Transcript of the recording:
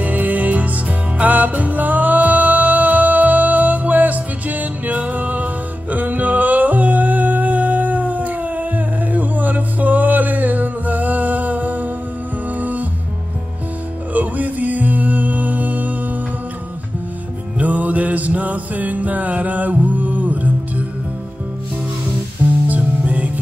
I belong, West Virginia. No, I wanna fall in love with you. No, there's nothing that I wouldn't do to make.